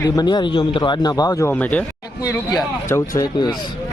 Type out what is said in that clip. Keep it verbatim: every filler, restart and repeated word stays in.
બન્યા રહીજો મિત્રો આજના ભાવ જોવા માટે. એકવીસ રૂપિયા. ચૌદસો એકવીસ.